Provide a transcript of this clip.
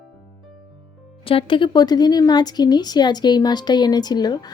যার থেকে প্রতিদিনই মাছ কিনি সে আজকে এই মাছটাই এনেছিল।